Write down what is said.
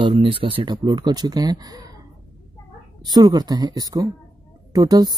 2019 का set upload कर चुके हैं। शुरू करते हैं इसको। टोटल।